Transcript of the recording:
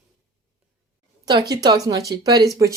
Так, і так, значить, перець.